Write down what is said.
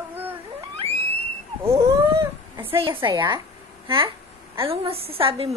Oh! Ang saya-saya? Ha? Anong masasabi mo?